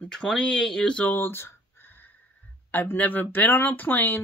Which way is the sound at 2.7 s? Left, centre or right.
Left.